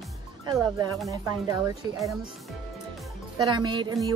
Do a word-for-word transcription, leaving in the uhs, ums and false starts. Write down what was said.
I love that when I find Dollar Tree items that are made in the U